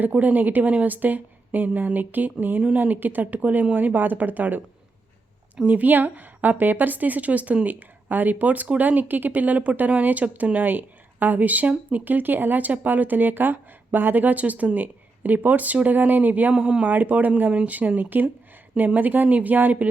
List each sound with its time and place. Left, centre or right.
0.1 s speech: right
5.6 s speech: right